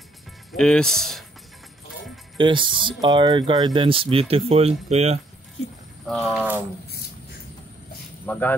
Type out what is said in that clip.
Is our gardens beautiful, kuya? Maganda.